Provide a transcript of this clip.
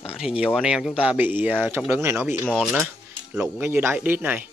Đó, thì nhiều anh em chúng ta bị trong đứng này nó bị mòn á, lủng cái dưới đáy đít này.